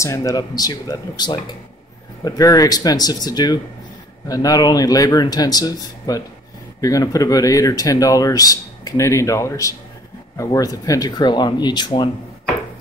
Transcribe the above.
Sand that up and see what that looks like. But very expensive to do. Not only labor intensive, but you're going to put about $8 or $10 Canadian dollars worth of Pentacryl on each one.